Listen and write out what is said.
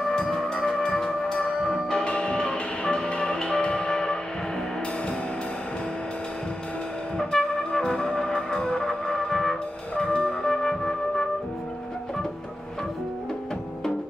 (no speech)